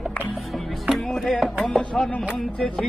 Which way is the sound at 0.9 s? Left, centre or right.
Centre.